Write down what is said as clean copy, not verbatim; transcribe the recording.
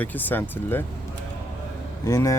8 sentille. Yine.